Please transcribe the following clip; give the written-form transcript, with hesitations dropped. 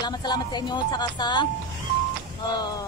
Salamat, salamat sa inyo. Tsaka sa